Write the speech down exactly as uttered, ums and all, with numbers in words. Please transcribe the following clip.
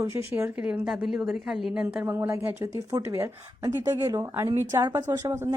थोडीशी शेअर केली, मग दाबेली वगैरे खाल्ली. नंतर मग मला घ्यायची होती फुटवेअर. मग तिथं गेलो आणि मी चार पाच वर्षापासून.